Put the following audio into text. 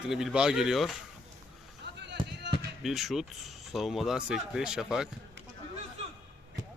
Yine Bilbao geliyor. Bir şut. Savunmadan sekti Şafak.